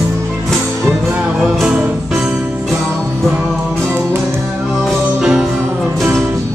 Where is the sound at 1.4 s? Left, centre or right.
Centre.